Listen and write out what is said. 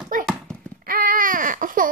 Weh. Ah.